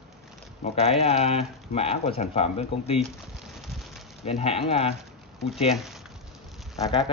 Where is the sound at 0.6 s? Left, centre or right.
Centre.